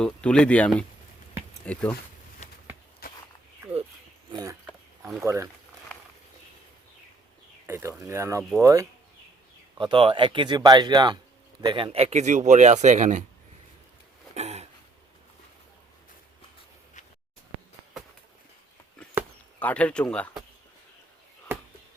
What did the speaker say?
তুলে দিই আমি। এই তো, হ্যাঁ, অন করেন। এই তো 99, কত? 1 কেজি 22 গ্রাম। দেখেন, 1 কেজি উপরে আছে এখানে। কাঠের চুঙ্গা।